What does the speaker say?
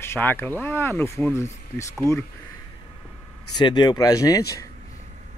Chácara lá no fundo do escuro cedeu pra gente.